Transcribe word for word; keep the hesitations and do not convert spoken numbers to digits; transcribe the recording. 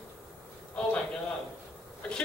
Oh my god. I can't.